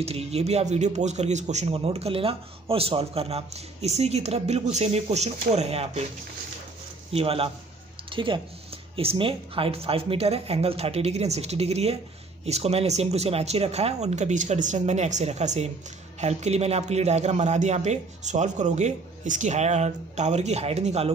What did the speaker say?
3। ये भी आप वीडियो पॉज करके इस क्वेश्चन को नोट कर लेना और सॉल्व करना। इसी की तरह बिल्कुल सेम एक क्वेश्चन और है यहाँ पे, ये वाला, ठीक है। इसमें हाइट 5 मीटर है, angle 30 degree and 60 degree है। इसको मैंने same to same H ही रखा है और उनका बीच का डिस्टेंस मैंने एक्स से रखा सेम। हेल्प के लिए मैंने आपके लिए डायग्राम बना दिया, यहाँ पे सॉल्व करोगे, इसकी टावर की हाइट निकालोगे।